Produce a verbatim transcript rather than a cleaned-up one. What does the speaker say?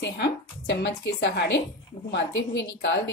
हम चम्मच के सहारे घुमाते हुए निकाल देंगे।